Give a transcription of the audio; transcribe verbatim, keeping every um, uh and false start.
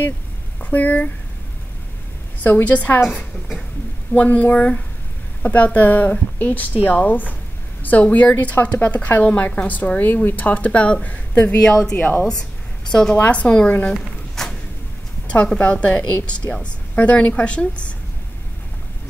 Clear? So we just have one more about the H D Ls. So we already talked about the chylomicron story. We talked about the V L D Ls. So the last one we're gonna talk about the H D Ls. Are there any questions?